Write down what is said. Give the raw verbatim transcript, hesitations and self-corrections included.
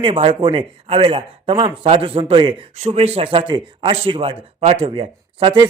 બાળકોને આવેલા તમામ સાધુ સંતોએ શુભેચ્છા સાથે આશીર્વાદ પાઠવ્યા. સાથે.